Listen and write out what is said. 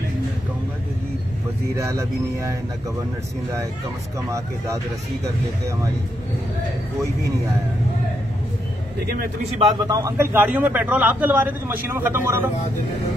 मैं कहूँगा कि जी वज़ीर आला भी नहीं आए, ना गवर्नर सिंध आए, कम से कम आके दाद रसी कर देते हमारी, कोई भी नहीं आया। देखिए मैं इतनी सी बात बताऊं अंकल, गाड़ियों में पेट्रोल आप डलवा रहे थे जो मशीनों में खत्म हो रहा था?